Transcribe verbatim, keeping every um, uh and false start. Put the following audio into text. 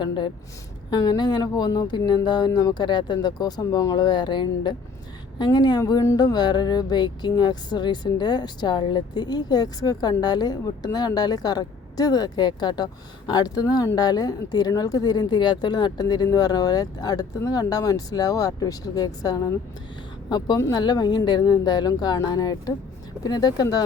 ഉണ്ടായിരുന്നു. അങ്ങനെ അങ്ങനെ പോന്നു. പിന്നെന്താ, നമുക്കറിയാത്ത എന്തൊക്കെയോ സംഭവങ്ങൾ വേറെ ഉണ്ട്. അങ്ങനെ ഞാൻ വീണ്ടും വേറൊരു ബേക്കിംഗ് ആക്സസറീസിന്റെ സ്റ്റാളിലെത്തി. ഈ കേക്ക്സൊക്കെ കണ്ടാൽ, വിട്ടുന്ന് കണ്ടാൽ കറക്റ്റ് കേക്കാട്ടോ. അടുത്തുനിന്ന് കണ്ടാൽ തിരിണവർക്ക് തിരിയും, തിരിയാത്തവർ നട്ടം തിരിയെന്ന് പറഞ്ഞ പോലെ അടുത്തുനിന്ന് കണ്ടാൽ മനസ്സിലാവും ആർട്ടിഫിഷ്യൽ കേക്ക്സ് ആണെന്ന്. അപ്പം നല്ല ഭംഗിയുണ്ടായിരുന്നു എന്തായാലും കാണാനായിട്ട്. പിന്നെ ഇതൊക്കെ എന്താ?